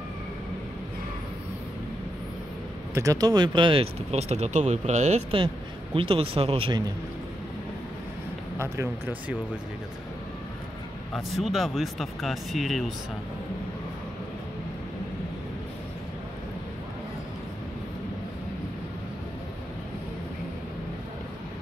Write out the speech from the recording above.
Это готовые проекты, просто готовые проекты культовых сооружений. Атриум красиво выглядит. Отсюда выставка Сириуса.